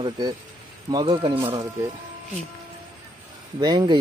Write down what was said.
இருக்குது, மகோகனி மரம் இருக்குது, வேங்கை.